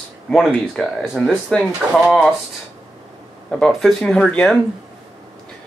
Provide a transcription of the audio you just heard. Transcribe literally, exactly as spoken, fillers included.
One of these guys, and this thing cost about fifteen hundred yen.